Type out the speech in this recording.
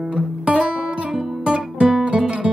(no speech)